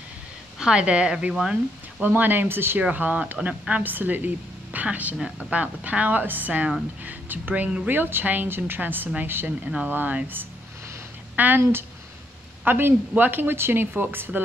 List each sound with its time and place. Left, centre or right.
0.6 s speech: centre
2.0 s a woman's voice: right
2.8 s a woman's voice: right
9.8 s a woman's voice: right
12.6 s a man's voice: right